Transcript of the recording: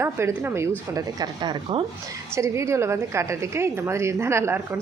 அப்போ எடுத்து நம்ம யூஸ் பண்ணுறது கரெக்டாக இருக்கும். சரி, வீடியோவில் வந்து காட்டுறதுக்கு இந்த மாதிரி இருந்தால் நல்லாயிருக்கும்னு.